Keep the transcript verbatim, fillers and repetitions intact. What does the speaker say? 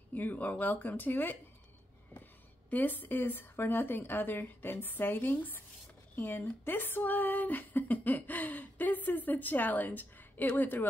You are welcome to it. This is for nothing other than savings. And this one, this is the challenge. It went through